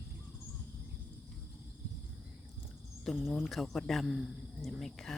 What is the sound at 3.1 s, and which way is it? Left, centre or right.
Speech, centre.